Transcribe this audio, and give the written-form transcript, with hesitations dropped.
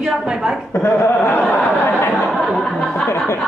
Get off my bike?